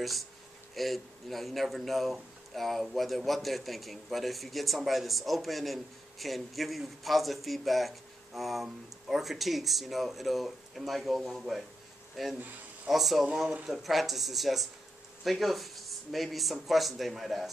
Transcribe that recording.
You never know what they're thinking. But if you get somebody that's open and can give you positive feedback or critiques, it might go a long way. And also, along with the practice, is just think of maybe some questions they might ask.